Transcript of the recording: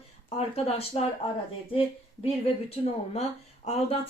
Arkadaşlar ara dedi. Bir ve bütün olma. Aldat.